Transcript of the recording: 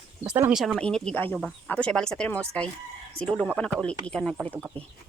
Basta lang ni siya nga mainit gig ayo ba. Ato siya ibalik sa thermos kay si Dudong wa pa nakauli gikan nagpalit og kape.